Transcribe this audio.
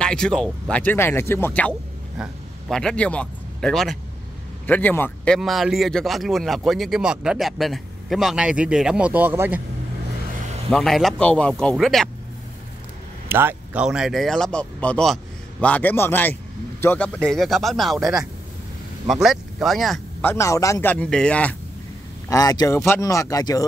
Đại sư tổ. Và chiếc này là chiếc mọt cháu. Và rất nhiều mọt đây các bác này, rất nhiều mọt. Em lia cho các bác luôn là có những cái mọt rất đẹp đây này. Cái mọt này thì để đóng mô tô các bác nhé. Mọt này lắp cầu vào cầu rất đẹp. Đấy, cầu này để lắp vào to. Và cái mọt này để cho các bác nào đây này, mọt lết các bác nhá. Bác nào đang cần để chở phân hoặc là chở.